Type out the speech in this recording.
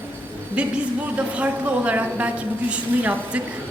Ve biz burada farklı olarak belki bugün şunu yaptık.